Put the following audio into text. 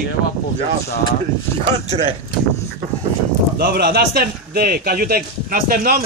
Dzieła powietrza. Piotrek. Dobra, następny, Kaziutek, następną.